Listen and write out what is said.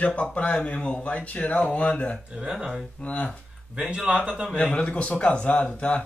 Pra praia, meu irmão. Vai tirar onda. É verdade. Ah. Vem de lata também. Lembrando que eu sou casado, tá?